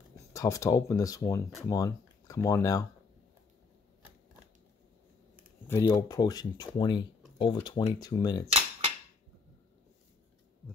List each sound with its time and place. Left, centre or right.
0.3 s speech: centre
5.7 s speech: centre